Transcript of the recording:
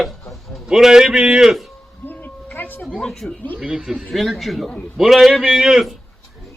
Burayı 1100. Kaçtı bu? 1300. 1300. 1300. Burayı 1100.